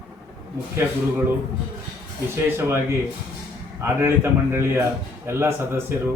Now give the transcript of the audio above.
ಮುಖ್ಯ ಗುರುಗಳು, ವಿಶೇಷವಾಗಿ ಆಡಳಿತ ಮಂಡಳಿಯ ಎಲ್ಲ ಸದಸ್ಯರು.